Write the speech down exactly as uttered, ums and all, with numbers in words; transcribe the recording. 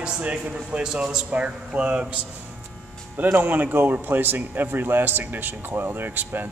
Obviously, I could replace all the spark plugs, but I don't want to go replacing every last ignition coil. They're expensive.